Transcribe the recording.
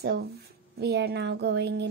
So we are now going